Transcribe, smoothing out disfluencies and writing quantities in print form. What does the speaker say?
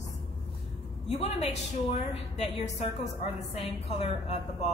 You want to make sure that your circles are the same color of the ball.